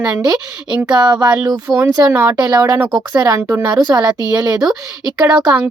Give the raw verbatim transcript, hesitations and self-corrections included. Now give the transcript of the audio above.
అండి. ఇంకా వాళ్ళు phones not allowed అని ఒక్కొక్కసారి అంటున్నారు. సో అలా తీయలేదు. ఇక్కడ ఒక.